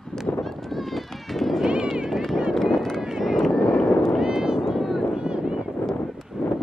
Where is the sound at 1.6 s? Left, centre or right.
Right.